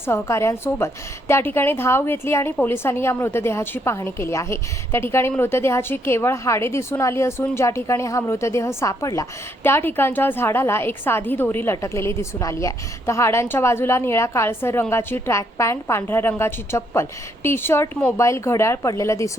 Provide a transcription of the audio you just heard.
सहकाऱ्यांसोबत त्या ठिकाणी धाव घेतली आणि पोलिसांनी या मृतदेहाची पाहणी केली आहे. त्या ठिकाणी मृतदेहाची केवळ हाडे दिसून आली असून ज्या ठिकाणी हा मृतदेह सापडला त्या ठिकाणच्या झाडाला एक साधी दोरी लटकलेली दिसून आली आहे. तर हाडांच्या बाजूला निळ्या काळसर रंगाची ट्रॅक पॅन्ट, पांढऱ्या रंगाची चप्पल, T shirt, mobile, घड्याळ पडलेलं दिसून.